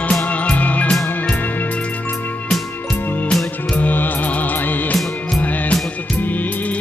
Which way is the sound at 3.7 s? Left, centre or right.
Left.